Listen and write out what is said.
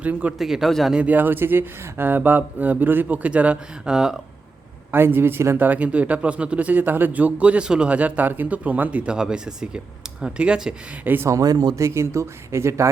Supreme court থেকে এটাও জানিয়ে দেওয়া হয়েছে যে বা বিরোধী পক্ষে যারা আইনজীবী ছিলেন তারা কিন্তু এটা প্রশ্ন তুলেছে যে তাহলে যোগ্য যে 16,000 তার কিন্তু প্রমাণ দিতে হবে এসএসসিকে। হ্যাঁ, ঠিক আছে, এই সময়ের মধ্যেই কিন্তু এই যে।